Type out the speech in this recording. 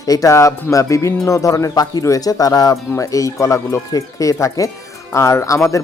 এটা বিভিন্ন ধরনের পাখি রয়েছে, তারা এই কলাগুলো খেয়ে থাকে। আর আমাদের।